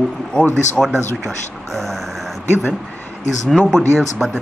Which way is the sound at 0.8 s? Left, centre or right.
Centre.